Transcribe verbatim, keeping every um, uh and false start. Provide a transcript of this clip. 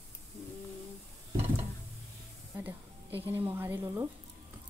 এইখিনি মোহাৰি ল'লোঁ।